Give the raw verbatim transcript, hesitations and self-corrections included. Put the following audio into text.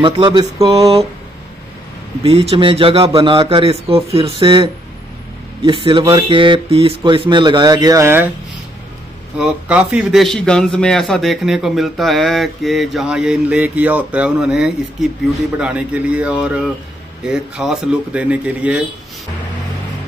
मतलब इसको बीच में जगह बनाकर इसको फिर से इस सिल्वर के पीस को इसमें लगाया गया है। तो काफ़ी विदेशी गन्स में ऐसा देखने को मिलता है कि जहां ये इनले किया होता है उन्होंने इसकी ब्यूटी बढ़ाने के लिए और एक ख़ास लुक देने के लिए।